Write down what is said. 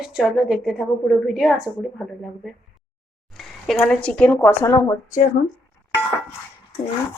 চলো দেখতে থাকো পুরো ভিডিও, আশা করি ভালো লাগবে। এখানে চিকেন কষানো হচ্ছে এখন।